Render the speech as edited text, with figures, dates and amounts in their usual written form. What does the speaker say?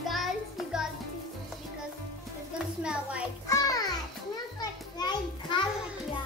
Guys, you got to taste this because it's gonna smell like. Ah, it smells like fried cauliflower.